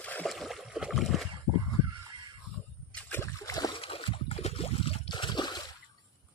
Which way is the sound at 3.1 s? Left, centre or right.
Centre.